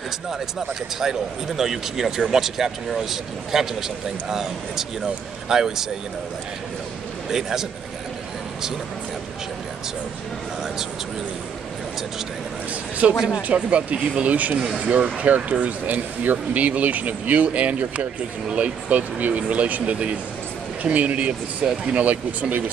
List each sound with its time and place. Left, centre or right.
0.3 s speech: centre
7.2 s speech: centre
13.0 s speech: right